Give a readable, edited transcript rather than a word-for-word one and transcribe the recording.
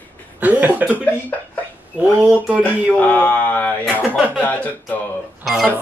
大鳥、大鳥を。ああ、いや、ほんなちょっと。